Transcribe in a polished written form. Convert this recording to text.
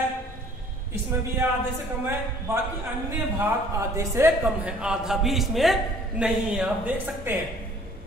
इसमें भी आधे से कम है, बाकी अन्य भाग आधे से कम है, आधा भी इसमें नहीं है, आप देख सकते हैं।